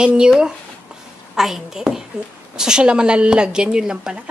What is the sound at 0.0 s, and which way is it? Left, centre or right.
A woman's voice, centre.